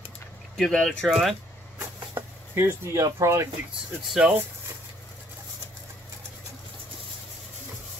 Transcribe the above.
Give that a try. Here's the product itself.